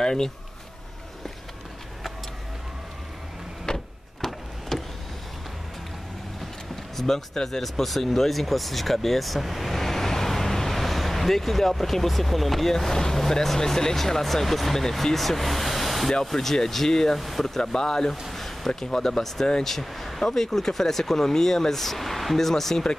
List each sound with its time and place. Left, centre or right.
0.0 s speech: left
3.7 s printer: left
4.2 s vehicle: centre
7.1 s speech: centre
7.6 s speech: centre
17.2 s speech: centre
17.6 s speech: centre
18.3 s a sound: centre
18.8 s speech: centre